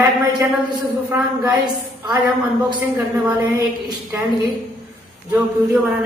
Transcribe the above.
Back my channel, this is Gufran. Guys, आज हम unboxing करने वाले हैं एक स्टैंड की, जो वीडियो बनाने।